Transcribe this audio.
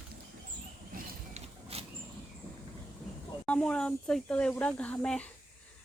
त्यामुळं आमचं इथं एवढा घाम आहे.